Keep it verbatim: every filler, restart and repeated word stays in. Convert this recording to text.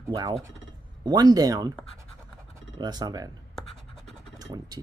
Wow. One down. That's not bad.